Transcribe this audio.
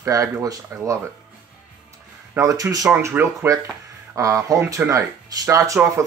Fabulous. I love it. Now the two songs real quick. Home Tonight starts off with